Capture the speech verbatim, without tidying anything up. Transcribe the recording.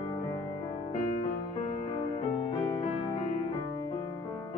(no speech)